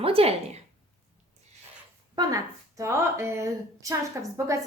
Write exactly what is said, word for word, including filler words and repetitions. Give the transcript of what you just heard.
Samodzielnie. Ponadto y, książka wzbogacona.